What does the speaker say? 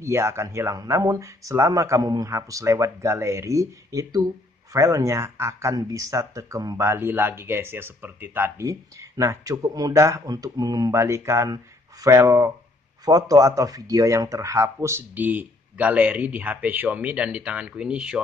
Dia akan hilang. Namun selama kamu menghapus lewat galeri, itu filenya akan bisa terkembali lagi guys ya, seperti tadi. Nah, cukup mudah untuk mengembalikan file foto atau video yang terhapus di galeri di HP Xiaomi, dan di tanganku ini.